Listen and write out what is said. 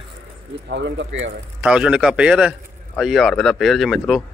ये 1000 का पेयर है। 1000 का पेयर है। 1000 रुपये का पेयर जी मित्रों।